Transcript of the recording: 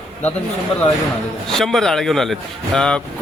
दादा, मी 100 जाळ्या घेऊन आले. 100 जाळ्या घेऊन आलेत.